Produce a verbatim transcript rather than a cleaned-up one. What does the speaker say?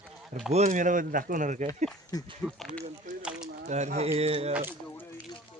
अरे बोल, मेरा दाखवणार काय? तर हे.